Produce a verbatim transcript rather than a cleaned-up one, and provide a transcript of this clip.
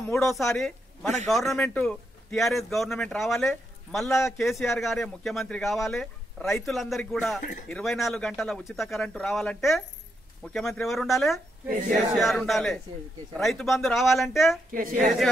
మూడోసారి మన government TRS government రావాలి, మళ్ళా కేసీఆర్ గారే ముఖ్యమంత్రి కావాలి. రైతులందరికీ కూడా ఇరవై నాలుగు గంటల ఉచిత కరెంటు రావాలంటే ముఖ్యమంత్రి ఎవరు ఉండాలి? కేసీఆర్ ఉండాలి. రైతు బంధు రావాలంటే కేసీఆర్.